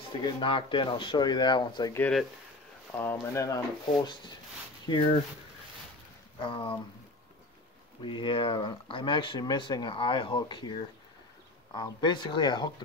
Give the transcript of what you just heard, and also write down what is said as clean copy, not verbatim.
To get knocked in. I'll show you that once I get it. And then on the post here, we have, I'm actually missing an eye hook here. Basically, I hooked the